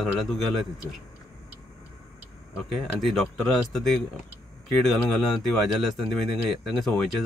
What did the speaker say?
सोडल्यार तूं गेलो थंयसर. ओके, आनी ती डॉक्टरां आसता ती कीट घालून घालून ती वाजेल्ली आसता, ती मागीर तांकां संवयचे.